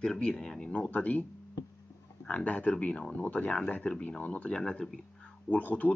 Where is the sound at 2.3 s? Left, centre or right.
Left.